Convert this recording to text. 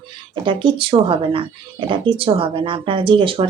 এটা কিচ্ছু হবে না, এটা কিচ্ছু হবে না। আপনারা জিজ্ঞেস করেন।